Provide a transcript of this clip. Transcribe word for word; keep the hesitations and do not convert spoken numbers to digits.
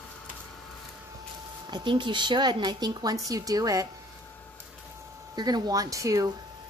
I think you should, and I think once you do it, you're gonna want to.